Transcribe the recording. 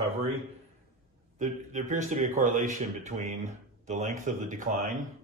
Recovery. There appears to be a correlation between the length of the decline.